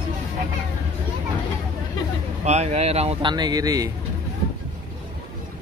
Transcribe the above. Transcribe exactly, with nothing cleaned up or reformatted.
Wah, kayak orang hutannya kiri.